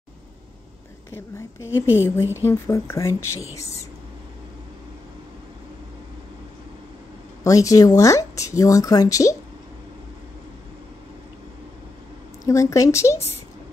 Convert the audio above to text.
Look at my baby waiting for crunchies. Wait, you what? You want crunchy? You want crunchies?